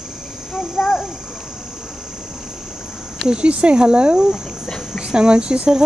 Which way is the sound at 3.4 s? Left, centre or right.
Right.